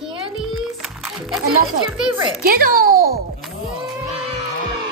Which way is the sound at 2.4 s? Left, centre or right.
Right.